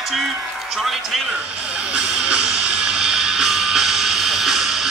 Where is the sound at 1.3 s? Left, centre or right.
Centre.